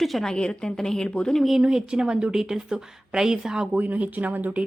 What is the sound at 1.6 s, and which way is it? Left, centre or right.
A woman's voice, centre.